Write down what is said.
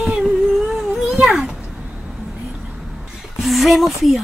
מיד. ומופיע.